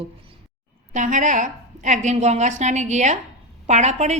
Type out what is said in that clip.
তাহারা একদিন গঙ্গা স্নানে গিয়া পাড়াপাড়ি।